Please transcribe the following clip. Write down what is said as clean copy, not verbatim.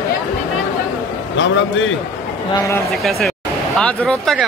राम राम जी। राम राम जी, कैसे हो? आज रोहतक है।